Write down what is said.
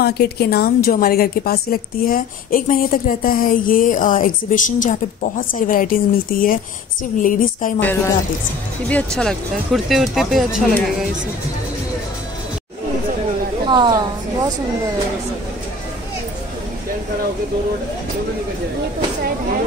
Market के नाम जो हमारे घर के पास ही लगती है। एक महीने तक रहता है ये एग्जीबिशन, जहाँ पे बहुत सारी वैरायटीज़ मिलती है। सिर्फ लेडीज़ का ही मार्केट है, आप देख सकते हैं। ये भी अच्छा लगता है, कुर्ते उर्ते पे अच्छा लगेगा ये सब। हाँ बहुत सुंदर है ये सब।